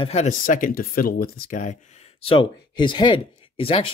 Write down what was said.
I've had a second to fiddle with this guy. So his head is actually